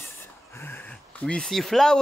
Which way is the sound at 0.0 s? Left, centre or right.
Centre.